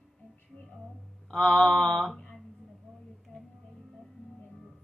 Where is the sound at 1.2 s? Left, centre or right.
Left.